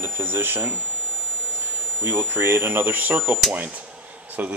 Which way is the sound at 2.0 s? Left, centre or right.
Right.